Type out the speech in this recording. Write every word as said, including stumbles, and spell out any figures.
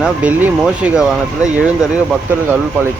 வெள்ளி மோஷிக வாகனத்தில் எழுந்தருளி பக்தர்களுக்கு அருள் பாலிக்க.